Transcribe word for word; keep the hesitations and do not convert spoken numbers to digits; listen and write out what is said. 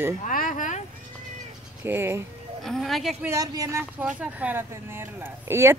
Ajá. Que... Hay que cuidar bien las cosas para tenerlas. Y